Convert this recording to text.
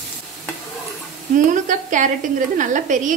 3 cup கேரட்டுங்கிறது நல்லா பெரிய